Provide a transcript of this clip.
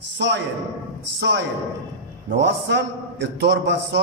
Soil، soil. نوصل التربة.